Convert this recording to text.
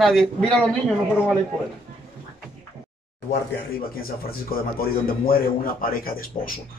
Nadie. Mira, los niños no fueron a la escuela. Duarte arriba, aquí en San Francisco de Macorís, donde muere una pareja de esposos.